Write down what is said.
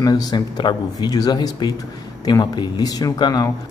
Mas eu sempre trago vídeos a respeito, tem uma playlist no canal.